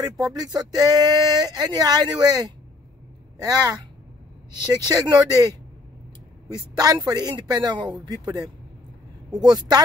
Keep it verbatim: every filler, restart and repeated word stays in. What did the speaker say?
Republic sotey anyhow, anyway. Yeah. Shake, shake no day. We stand for the independence of our people them. We go stand.